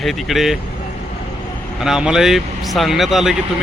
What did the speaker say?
आहे तिकडे आणि आम्हालाही सांगण्यात आलं की तुम्ही.